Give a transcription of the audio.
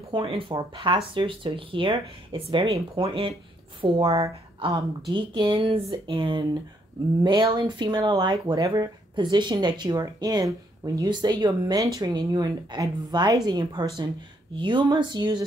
Important for pastors to hear. It's very important for deacons and male and female alike, whatever position that you are in. When you say you're mentoring and you're advising a person, you must use a